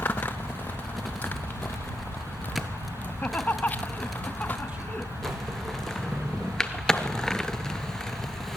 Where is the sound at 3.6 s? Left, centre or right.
Left.